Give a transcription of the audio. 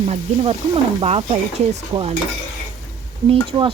మగ్గిన వరకు మనం బాగా ఫ్రై చేసుకోవాలి. నీచు.